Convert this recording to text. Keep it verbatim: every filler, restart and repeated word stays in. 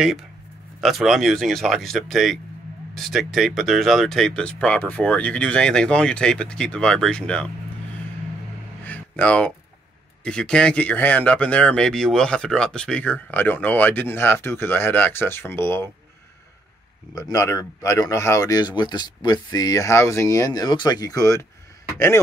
Tape. That's what I'm using, is hockey stick tape, stick tape, but there's other tape that's proper for it. You could use anything as long as you tape it to keep the vibration down. Now, if you can't get your hand up in there, maybe you will have to drop the speaker. I don't know. I didn't have to because I had access from below. But not every, I don't know how it is with this, with the housing in. It looks like you could. Anyway.